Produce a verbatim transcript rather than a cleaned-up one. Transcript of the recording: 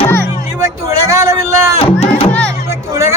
ಈ ಜೀವಕ್ಕೆ ಉಳೆಗಾಲವಿಲ್ಲ, ಜೀವಕ್ಕೆ.